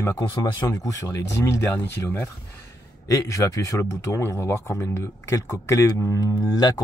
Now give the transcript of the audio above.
Ma consommation du coup sur les 10 000 derniers kilomètres. Et je vais appuyer sur le bouton et on va voir quelle est la